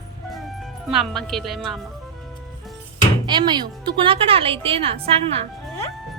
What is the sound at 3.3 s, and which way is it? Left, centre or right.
A woman's voice, centre.